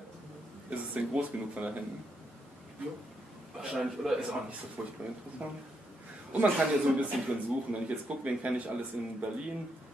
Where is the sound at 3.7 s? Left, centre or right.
Centre.